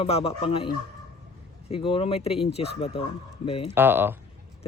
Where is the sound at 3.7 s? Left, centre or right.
Centre.